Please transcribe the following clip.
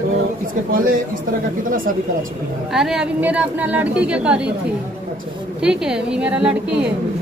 तो इसके पहले इस तरह का कितना शादी करा चुकी है? अरे अभी मेरा अपना लड़की के करी थी। ठीक है, ये मेरा लड़की है।